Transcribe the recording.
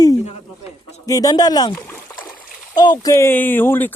Okay, dandan lang. Okay, huli.